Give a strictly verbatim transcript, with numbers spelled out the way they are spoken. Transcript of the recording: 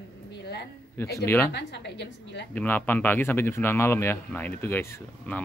sembilan, eh, jam delapan sampai jam sembilan. Jam delapan pagi sampai jam sembilan malam ya. Nah, ini tuh guys, nama.